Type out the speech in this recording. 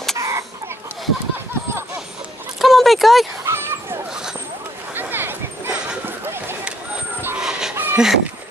Come on, big guy.